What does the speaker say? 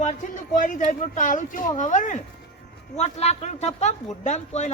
છે ને તો કોઈ નહીં થાય, પેલો ટાળું ચેવો ખબર હે ને? 5 લાખ નું ઠપ્પા બુడ్ડામાં તોય.